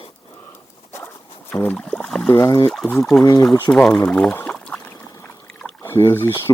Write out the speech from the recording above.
Ale branie zupełnie niewyczuwalne było. Jest i.